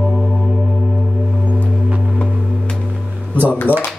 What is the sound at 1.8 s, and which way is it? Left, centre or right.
Music, right.